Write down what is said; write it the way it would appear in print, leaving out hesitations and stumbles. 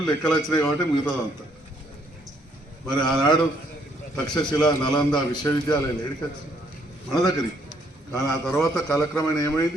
లెక్కలు వచ్చినాయి కాబట్టి మిగతాదంతా. మరి ఆనాడు తక్షశిల, నలంద విశ్వవిద్యాలయాలు ఏడికి వచ్చినాయి మన దగ్గరికి. కానీ ఆ తర్వాత కాలక్రమేణా ఏమైంది?